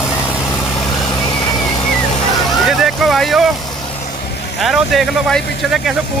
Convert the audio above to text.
ये देखो भाई, ओ एरो देख लो भाई पीछे से कैसे।